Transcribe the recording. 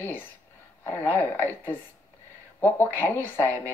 Jeez, I don't know. What can you say? I mean,